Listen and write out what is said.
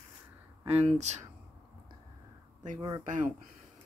And they were about.